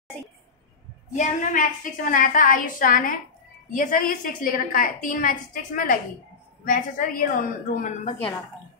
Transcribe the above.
ये हमने match sticks बनाया था आयुष शाह ने। ये सर ये 6 लिख रखा है, 3 मैच स्टिक्स में लगी। वैसे सर ये रोमन नंबर कहलाता है।